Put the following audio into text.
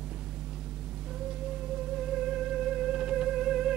(no speech)